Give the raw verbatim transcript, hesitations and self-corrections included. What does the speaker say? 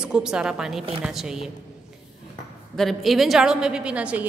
खूब सारा पानी पीना चाहिए। गर्म इवन जाड़ों में भी पीना चाहिए।